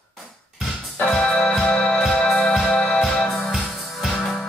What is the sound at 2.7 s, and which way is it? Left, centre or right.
Music, left.